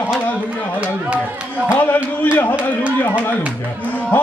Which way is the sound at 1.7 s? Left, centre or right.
Left.